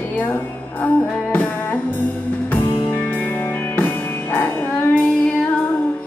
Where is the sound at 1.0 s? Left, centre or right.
Left.